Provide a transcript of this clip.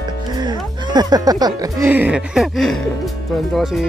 Tuwan-tuwa si